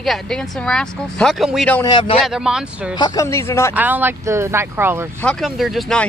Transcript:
You got Dancing Rascals. How come we don't have night? Yeah, they're monsters. How come these are not? I don't like the night crawlers. How come they're just not